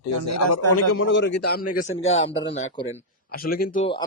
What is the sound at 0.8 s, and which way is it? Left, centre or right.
A man's voice, left.